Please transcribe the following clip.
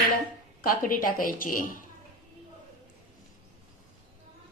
काकडी टाकायची.